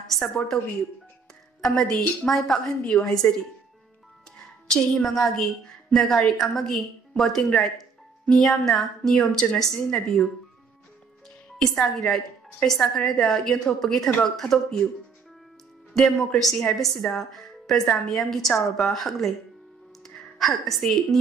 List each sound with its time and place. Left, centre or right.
0.1 s a woman's voice: centre
1.6 s a woman's voice: centre
4.6 s a woman's voice: centre
11.5 s a woman's voice: centre
15.9 s a woman's voice: centre
20.3 s a woman's voice: centre